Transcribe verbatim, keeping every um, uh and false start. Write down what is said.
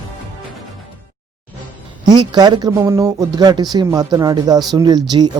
ಈ ಕಾರ್ಯಕ್ರಮವನ್ನು ಉದ್ಘಾಟಿಸಿ ಮಾತನಾಡಿದ ಸುನಿಲ್ ಜಿ.